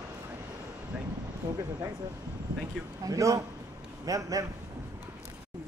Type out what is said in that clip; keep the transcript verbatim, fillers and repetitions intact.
Thank you. Okay sir, thanks sir. Thank you. Minu ma'am ma'am.